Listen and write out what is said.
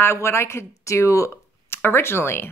what I could do originally.